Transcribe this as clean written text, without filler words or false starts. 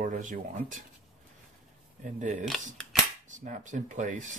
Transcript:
As you want. And this snaps in place.